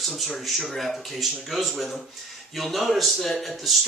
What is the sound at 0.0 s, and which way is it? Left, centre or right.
Speech, centre.